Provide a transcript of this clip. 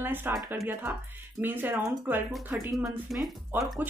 Start कर दिया था, means around 12 to 13 months में, और कुछ।